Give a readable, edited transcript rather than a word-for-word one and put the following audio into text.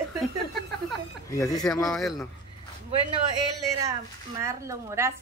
Y así se llamaba él, ¿no? Bueno, él era Marlon Horacio.